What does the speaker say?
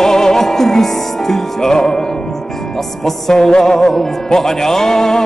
Християн нас посилав поганять.